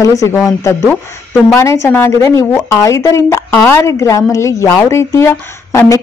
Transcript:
ಅಲ್ಲಿ ಸಿಗುವಂಥದ್ದು. ತುಂಬಾನೇ ಚೆನ್ನಾಗಿದೆ. ನೀವು 5ರಿಂದ 6 ಗ್ರಾಮಲ್ಲಿ ಯಾವ ರೀತಿಯ ನೆಕ್